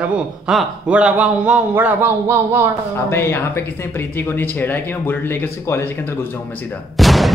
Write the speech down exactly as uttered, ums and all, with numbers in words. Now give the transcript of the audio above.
वो हाँ वड़ा वाह वाह वड़ा वाह वाह वाह। अबे यहाँ पे किसने प्रीति को नहीं छेड़ा है कि मैं बुलेट लेके उसके कॉलेज के अंदर घुस जाऊं मैं सीधा।